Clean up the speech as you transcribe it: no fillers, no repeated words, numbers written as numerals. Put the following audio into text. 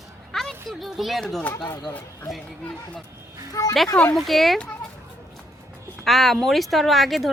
আমি একটু তুমি এটা ধরো, দাঁড়াও দাঁড়াও, তুমি এগুলি তোমার দেখো আম্মুকে। মরিচ তো আরো আগে।